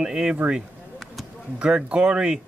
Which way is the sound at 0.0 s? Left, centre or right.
Centre.